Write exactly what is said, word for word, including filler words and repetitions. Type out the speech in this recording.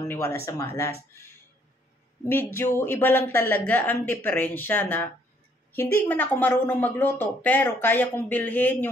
Maniwala sa malas. Medyo iba lang talaga ang diferensya na hindi man ako marunong magluto, pero kaya kong bilhin yung